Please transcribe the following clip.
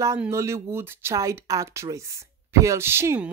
Nollywood child actress Pearl Shim.